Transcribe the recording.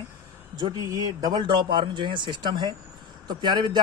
जो कि ये double drop arm जो है सिस्टम है। तो प्यारे विद्यार्थी।